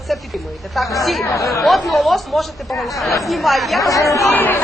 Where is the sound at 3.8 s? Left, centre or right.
Left.